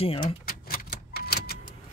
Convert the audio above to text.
Down.